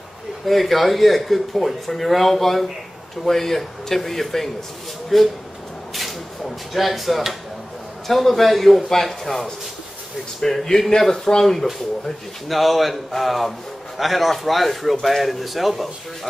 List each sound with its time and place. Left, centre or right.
0.5 s a man's voice: centre
5.9 s rub: centre
8.1 s a man's voice: centre
12.4 s a man's voice: centre